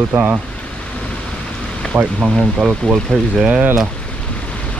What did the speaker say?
Ta pipe hmang hian kal kual phei zel a.